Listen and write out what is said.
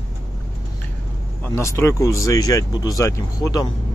На стройку заезжать буду задним ходом.